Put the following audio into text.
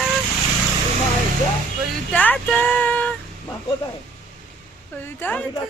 বলু tata. মা কোথায়? বলু tata.